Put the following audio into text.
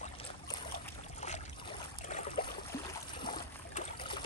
(no speech)